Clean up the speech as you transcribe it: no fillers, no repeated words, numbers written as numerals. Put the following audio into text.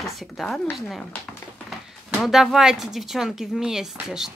Всегда нужны. Ну давайте, девчонки, вместе.